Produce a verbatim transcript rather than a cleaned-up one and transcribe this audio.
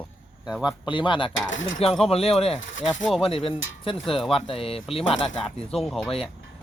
แต่วัดปริมาณอากาศมันเป็นเครื่องเข้ามันเร็วเนี่ย air flow มันนี่เป็นเส้นเซอร์วัดไอ้ปริมาตรอากาศที่ส่งเข้าไปอะ